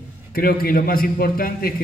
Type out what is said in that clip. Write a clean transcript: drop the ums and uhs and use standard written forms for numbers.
Creo que lo más importante es que